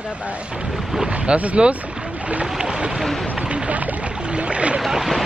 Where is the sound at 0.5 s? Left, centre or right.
Centre.